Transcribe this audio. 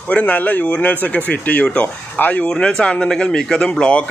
ഒരു നല്ല യൂറിനൽസ് ഒക്കെ ഫിറ്റ് ചെയ്യും കേട്ടോ. ആ യൂറിനൽസ് ആണെന്നുണ്ടെങ്കിൽ മിക്കതും ബ്ലോക്ക്.